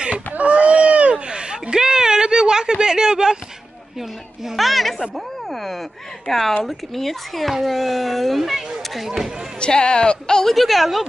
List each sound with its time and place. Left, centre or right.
0.3 s a sound: right; by 3.3 s centre
4.6 s speech: centre
9.6 s speech: left
10.5 s speech: centre